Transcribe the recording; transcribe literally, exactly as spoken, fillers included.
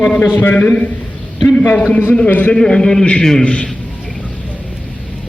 Atmosferinin tüm halkımızın özlemi olduğunu düşünüyoruz.